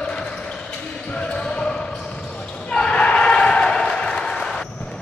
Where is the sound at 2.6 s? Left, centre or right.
Left.